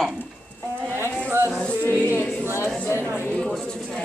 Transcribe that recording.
X plus 3 is less than or equal to 10.